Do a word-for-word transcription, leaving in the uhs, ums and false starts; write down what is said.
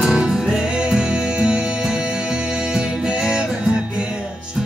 They never have guessed.